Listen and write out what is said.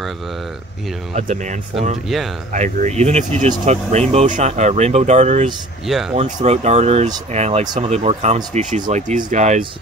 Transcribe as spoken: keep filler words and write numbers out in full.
Of a, you know, a demand for um, them. Yeah, I agree. Even if you just took rainbow shi- uh, rainbow darters, yeah, orange throat darters, and like some of the more common species like these guys.